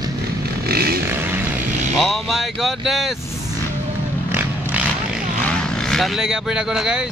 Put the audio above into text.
Oh my goodness! Stanley gyapon na ko na, guys.